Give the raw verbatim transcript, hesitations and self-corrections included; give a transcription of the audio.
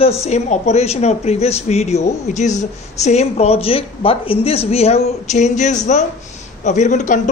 The same operation in our previous video, which is same project, but in this we have changes the uh, we are going to control.